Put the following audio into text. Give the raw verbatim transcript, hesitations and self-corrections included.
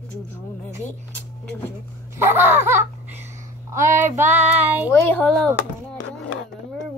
Juju, Navi. Juju. Alright, bye. Wait, hold up. We're not done yet, remember?